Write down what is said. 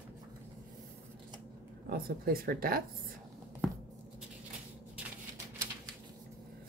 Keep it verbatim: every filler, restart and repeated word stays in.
Also place for deaths.